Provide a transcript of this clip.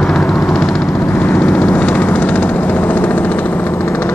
(no speech)